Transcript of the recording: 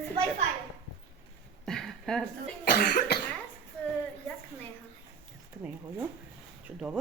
З Wi-Fi. Інтернет, я книга. З книгою. Чудово.